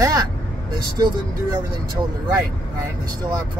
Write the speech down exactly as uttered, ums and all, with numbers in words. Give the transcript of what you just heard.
That, they still didn't do everything totally right, right? They still have problems.